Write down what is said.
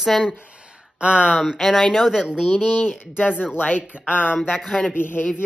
And I know that Leenie doesn't like that kind of behavior.